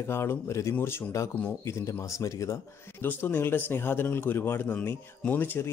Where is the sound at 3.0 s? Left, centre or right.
Left.